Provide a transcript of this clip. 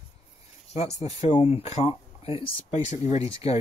So that's the film cut. It's basically ready to go.